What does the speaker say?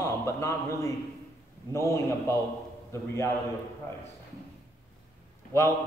But not really knowing about the reality of Christ. Well,